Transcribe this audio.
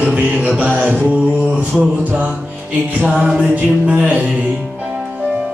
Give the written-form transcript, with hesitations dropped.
Er weer bij voor voortaan, ik ga met je mee.